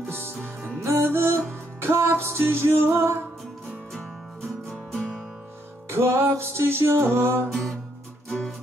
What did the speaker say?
Another corpse du jour. Corpse du jour.